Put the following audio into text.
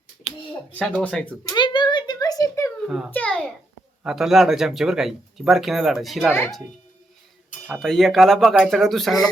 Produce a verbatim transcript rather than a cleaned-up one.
शांत बसायचं. हा. आता लाडायची आमच्या बरं काही, ती बारकी नाही लाडायची, ही लाडायची. आता एकाला बघायचं का दुसऱ्याला?